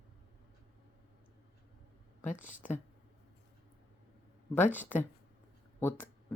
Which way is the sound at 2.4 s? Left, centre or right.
Left.